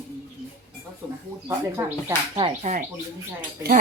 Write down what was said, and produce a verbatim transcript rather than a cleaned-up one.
พระสงฆ์พูด เพราะเลยค่ะจ้ะใช่ใช่ คนที่ไม่ใช่เป็น ใช่